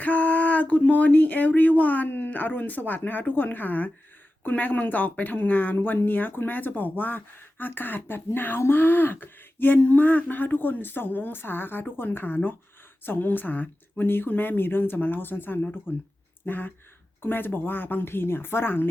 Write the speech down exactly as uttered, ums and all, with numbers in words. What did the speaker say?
ค่ะ Good morning everyone อรุณสวัสดิ์นะคะ ทุกคนค่ะ คุณแม่กำลังจะออกไปทำงาน วันนี้คุณแม่จะบอกว่าอากาศแบบหนาวมาก เย็นมากนะคะ ทุกคนสององศาค่ะ ทุกคนค่ะเนาะสององศา วันนี้คุณแม่มีเรื่องจะมาเล่าสั้นๆเนาะทุกคนนะคะ คุณแม่จะบอกว่าบางทีเนี่ยฝรั่ง